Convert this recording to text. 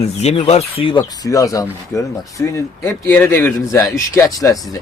Yemi var, suyu bak, suyu azalmış, gördün mü? Bak suyunu hep yere devirdiniz ha. Üçkağıtçılar size.